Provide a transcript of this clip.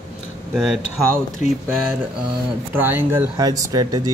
That how three pair triangle hedge strategy.